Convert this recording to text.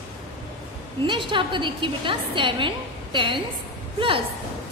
Next आपका देखिए बेटा 7 टेंस प्लस।